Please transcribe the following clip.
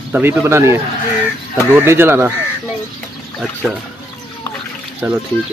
तवी पे बनानी है? जी। तंदूर नहीं जलाना? नहीं। अच्छा चलो ठीक है।